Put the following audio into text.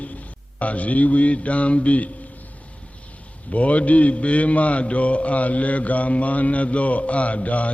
Jīvitampi bodhipemato alekhamānaso adā.